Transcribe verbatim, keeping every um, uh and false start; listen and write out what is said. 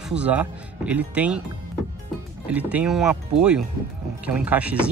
Parafusar. Ele tem, ele tem um apoio, que é um encaixezinho.